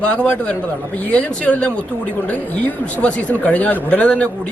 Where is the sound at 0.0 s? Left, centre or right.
Centre.